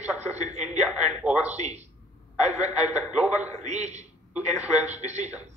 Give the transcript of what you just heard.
Success in India and overseas, as well as the global reach to influence decisions.